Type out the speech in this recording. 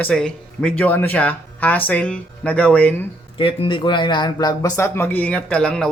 Kasi medyo ano siya, hassle na gawin. Kahit hindi ko na ina-unplug. Basta't mag-iingat ka lang na.